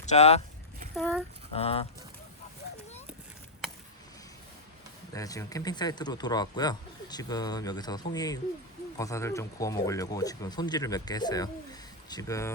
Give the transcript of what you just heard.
자. 아. 네, 지금 캠핑 사이트로 돌아왔고요. 지금 여기서 송이 버섯을 좀 구워 먹으려고 지금 손질을 몇 개 했어요. 지금.